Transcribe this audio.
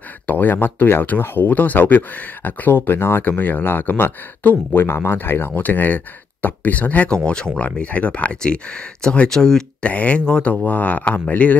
袋啊，乜都有，仲有好多手錶，啊 Claude Bernard 咁樣樣啦，咁啊都唔會慢慢睇啦，我淨係特別想睇一個我從來未睇過牌子，就係最頂嗰度啊！啊，唔係呢。